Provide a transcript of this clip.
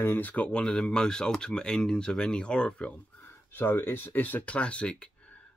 And it's got one of the most ultimate endings of any horror film. So it's a classic.